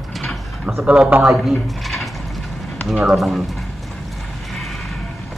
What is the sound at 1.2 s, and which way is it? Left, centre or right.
Speech, centre.